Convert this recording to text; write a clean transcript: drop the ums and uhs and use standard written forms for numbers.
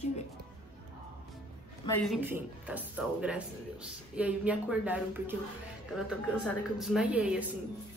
Mas enfim, tá sol, graças a Deus. E aí me acordaram porque eu tava tão cansada que eu desmaiei, assim.